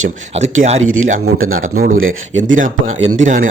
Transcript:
അതൊക്കെ ആ രീതിയിൽ അങ്ങോട്ട് നടന്നോളൂലേ, എന്തിനാണ്?